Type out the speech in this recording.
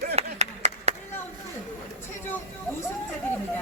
1라운드 최종 우승자들입니다.